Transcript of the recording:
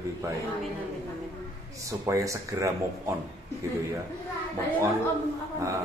Lebih baik. Amin, amin, amin. Supaya segera move on gitu ya. Move on.